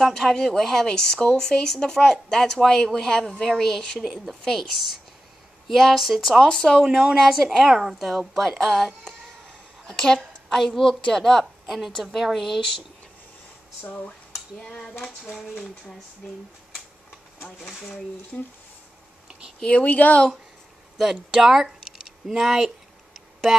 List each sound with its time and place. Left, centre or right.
0.0 s a woman's voice: centre
6.4 s a woman's voice: centre
6.8 s a woman's voice: centre
17.6 s speech: centre
18.3 s a woman's voice: centre
19.6 s speech: left
21.0 s speech: centre